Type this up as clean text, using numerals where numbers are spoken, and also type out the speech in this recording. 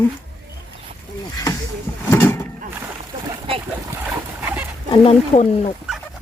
อันนั้นคนลูก